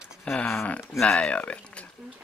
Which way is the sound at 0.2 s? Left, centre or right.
Centre.